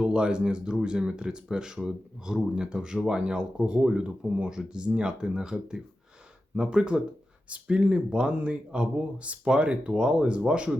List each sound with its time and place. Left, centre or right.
0.0 s speech: right
6.6 s speech: right